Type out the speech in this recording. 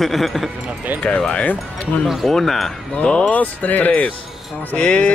Que va, ¿eh? Una, dos, tres. Vamos a ver.